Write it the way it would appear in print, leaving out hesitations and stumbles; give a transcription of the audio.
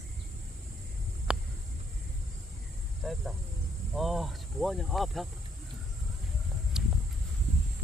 짧다. 아, 뭐하냐. 아, 배 아파.